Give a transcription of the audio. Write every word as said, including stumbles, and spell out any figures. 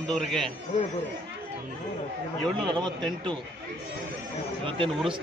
ಬಾಂಧವರಿಗೆ ಏಳ್ನೂರ ಅರವತ್ತೆಂಟು ಇವತ್ತೇನು ಉರುಸ್.